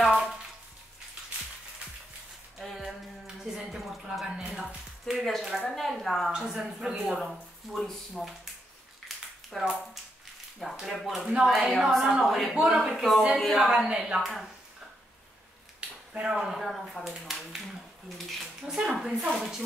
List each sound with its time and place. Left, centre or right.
0.0 s frying: centre
2.6 s a sound: centre
5.0 s speech: centre
6.3 s speech: centre
9.1 s a sound: centre
9.5 s speech: centre
12.5 s speech: centre
16.1 s speech: centre
16.3 s speech: centre